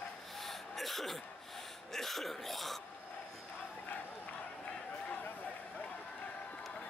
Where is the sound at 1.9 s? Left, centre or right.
Centre.